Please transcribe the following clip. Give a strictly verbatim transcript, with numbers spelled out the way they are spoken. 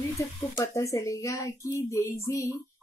आपको पता चलेगा कि डेजी।